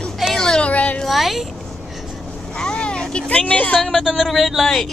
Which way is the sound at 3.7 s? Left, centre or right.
Centre.